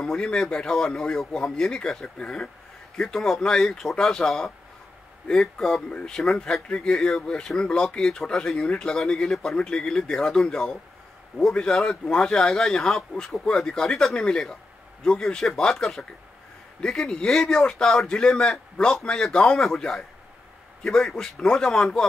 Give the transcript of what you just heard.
चमोली में बैठा हुआ नवयुवक को हम ये नहीं कह सकते हैं कि तुम अपना एक छोटा सा एक सीमेंट फैक्ट्री के सीमेंट ब्लॉक की एक छोटा सा यूनिट लगाने के लिए परमिट लेने के लिए देहरादून जाओ। वो बेचारा वहाँ से आएगा, यहाँ उसको कोई अधिकारी तक नहीं मिलेगा जो कि उससे बात कर सके। लेकिन यही व्यवस्था और जिले में, ब्लॉक में या गांव में हो जाए कि भाई उस नौजवान को।